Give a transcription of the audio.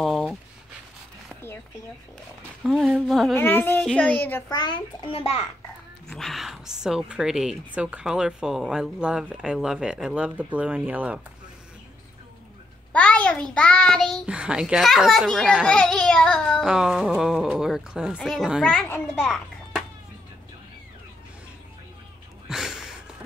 Fear, fear, fear. Oh, I love him. He's And I need to show cute. you the front and the back. Wow, so pretty, so colorful. I love it. I love the blue and yellow. Bye, everybody. I guess that's a wrap. Video. Oh, we're classic And in the line. front and the back.